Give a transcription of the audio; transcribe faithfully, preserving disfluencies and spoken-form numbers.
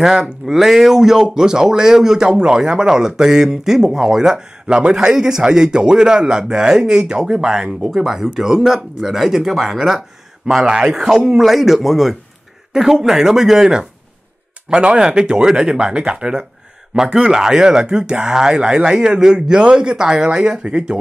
Ha, leo vô cửa sổ, leo vô trong rồi ha, bắt đầu là tìm kiếm một hồi đó là mới thấy cái sợi dây chuỗi đó là để ngay chỗ cái bàn của cái bà hiệu trưởng đó, là để trên cái bàn đó đó, mà lại không lấy được mọi người. Cái khúc này nó mới ghê nè. Bà nói ha, cái chuỗi để trên bàn cái cạch rồi đó, mà cứ lại á, là cứ chạy lại lấy, đưa với cái tay ra lấy á, thì cái chuỗi.